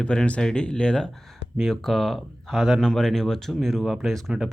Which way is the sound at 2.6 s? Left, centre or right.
Centre.